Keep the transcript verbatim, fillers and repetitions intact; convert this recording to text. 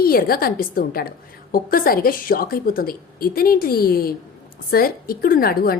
Clear గా కనిపిస్తూ ఉంటాడు. ఒక్కసారిగా షాక్ అయిపోతుంది. ఇతనేంటి సార్ ఇక్కడున్నాడు?